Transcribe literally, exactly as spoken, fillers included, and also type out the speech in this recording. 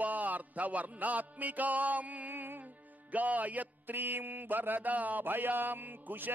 వర్ణాత్మికాం గాయత్రీం వరదాభయాం కుశ.